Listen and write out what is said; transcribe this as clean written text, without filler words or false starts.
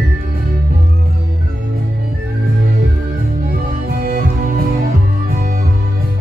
(no speech)